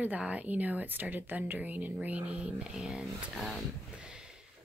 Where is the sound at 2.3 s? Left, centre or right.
Centre.